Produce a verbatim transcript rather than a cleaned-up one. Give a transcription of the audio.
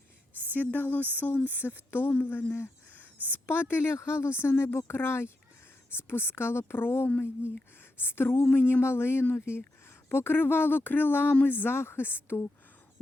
Сідало сонце втомлене, спати лягало за небокрай, спускало промені, струмені малинові, покривало крилами захисту.